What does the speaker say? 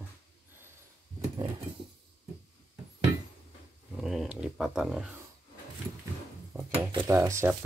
Ini lipatannya. Oke, kita siapkan.